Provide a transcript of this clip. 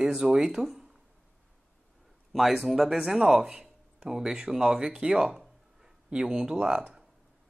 18 mais 1 dá 19. Então, eu deixo o 9 aqui, ó, e o 1 do lado.